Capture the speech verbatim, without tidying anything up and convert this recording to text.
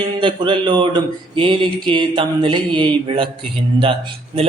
குரலோடும் ஏலிக்கு தம் நிலையை விளக்குகின்றார்.